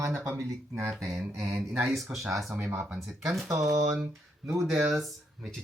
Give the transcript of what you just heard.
Mga napamili natin and inayos ko siya. So may mga pansit canton, noodles, may